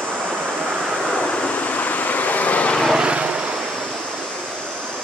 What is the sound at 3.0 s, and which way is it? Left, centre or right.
Vehicle, right.